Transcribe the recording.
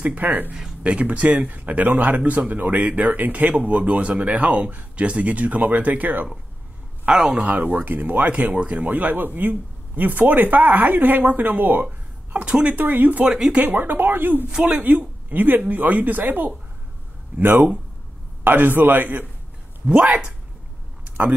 Parent. They can pretend like they don't know how to do something or they're incapable of doing something at home just to get you to come over and take care of them. I don't know how to work anymore. I can't work anymore. You're like, well, you 45. How you can't work no more? I'm 23. You 40. You can't work no more. You fully, you get, are you disabled? No. I just feel like, what? I'm